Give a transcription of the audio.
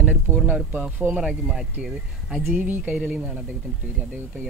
എന്നെ ഒരു പൂർണ്ണ ഒരു പെർഫോമറാക്കി മാറ്റിയത് അജയ് വി കൈരളി എന്നാണ് അദ്ദേഹത്തിന്റെ പേര്. അദ്ദേഹം ഇപ്പോൾ ഈ